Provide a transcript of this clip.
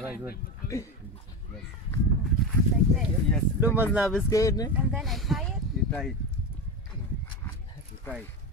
Like this. Yes. Dumas na biscuit ne? And then I tie it. You tie it. You tie it.